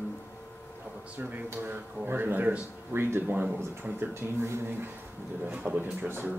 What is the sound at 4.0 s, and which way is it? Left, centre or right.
Speech, right.